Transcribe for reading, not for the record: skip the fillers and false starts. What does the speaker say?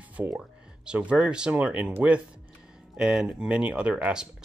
4. So very similar in width and many other aspects.